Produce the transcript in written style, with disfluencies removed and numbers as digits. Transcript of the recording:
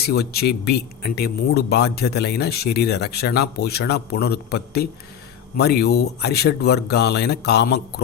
వచ్చే బి అంటే మూడు బాధ్యతలైన శరీర రక్షణ, పోషణ, పునరుత్పత్తి మరియు అరిషడ్వర్గాలైన కామ,